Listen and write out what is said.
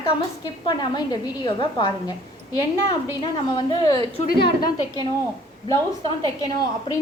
மறக்காமல் ஸ்கிப் பண்ணாமல் இந்த வீடியோவை பாருங்கள். என்ன அப்படின்னா, நம்ம வந்து சுடிதார் தான் தைக்கணும், ப்ளவுஸ் தான் தைக்கணும் அப்படின்னு.